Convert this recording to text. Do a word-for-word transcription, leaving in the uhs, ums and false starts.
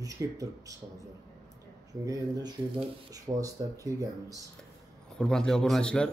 Duch kelib turibmiz hozir. Shunga endi shu yerdan shifo istab kelganmiz. Hurmatli obunachilar.